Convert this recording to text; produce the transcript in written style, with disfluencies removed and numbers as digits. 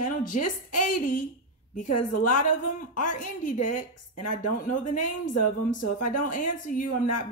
Just 80, because a lot of them are indie decks and I don't know the names of them. So if I don't answer you, I'm not